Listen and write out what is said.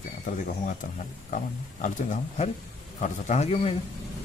අතර දෙක කොහොම ගත්තාම හරි. කමන්නේ. අලුතෙන් ගහමු. හරි. කටසටහන කියමු මේක.